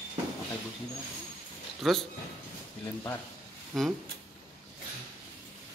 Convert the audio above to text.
Pakai besi, Bang. Terus? Dilempar.